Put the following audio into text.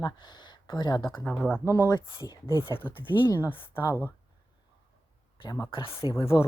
Порядок навела. Ну, молодці. Дивіться, як тут вільно стало. Прямо красиво. І